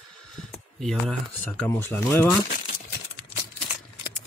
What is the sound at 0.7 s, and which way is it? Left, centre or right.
Speech, centre.